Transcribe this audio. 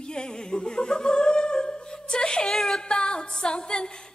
Yeah. To hear about something.